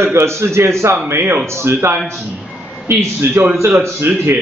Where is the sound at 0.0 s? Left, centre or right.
Right.